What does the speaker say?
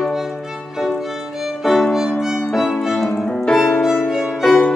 (no speech)